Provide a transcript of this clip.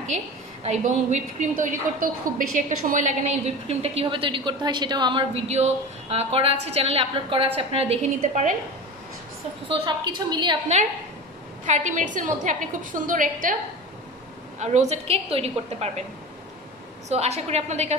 এবং whipped cream তৈরি করতেও খুব বেশি একটা সময় লাগে না। এই হুইপড ক্রিমটা কীভাবে তৈরি করতে হয় সেটাও আমার ভিডিও করা আছে, চ্যানেলে আপলোড করা আছে, আপনারা দেখে নিতে পারেন। সো সব কিছু মিলিয়ে আপনার 30 মিনিটসের মধ্যে আপনি খুব সুন্দর একটা রোজেট কেক তৈরি করতে পারবেন। সো আশা করি আপনাদের কাছে